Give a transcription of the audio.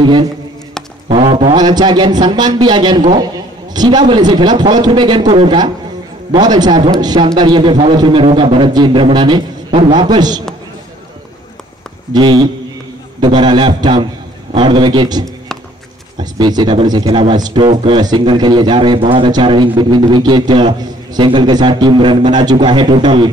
गेंद और बहुत अच्छा गेंद, सम्मान दिया गेंद को, सीधा बल्ले से खेला, फॉलो थ्रू में गेंद को रोका, बहुत अच्छा एफर्ट, शानदार ये पे फॉलो थ्रू में रोका भरत जी इंद्रमणा ने। और वापस जी दोबारा लेफ्ट आर्म और the wicket, इस बीच सीधा बल्ले से खेला हुआ स्ट्रोक, सिंगल के लिए जा रहे हैं, बहुत अच्छा running between the wicket, single के साथ टीम रन बना चुका है टोटल।